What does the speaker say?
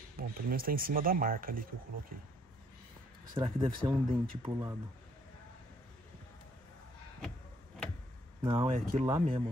Bom, pelo menos tá em cima da marca ali que eu coloquei. Será que deve ser um dente pro lado? Não, é aquilo lá mesmo.